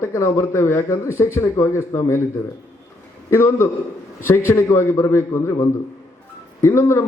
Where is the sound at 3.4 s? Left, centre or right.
Left.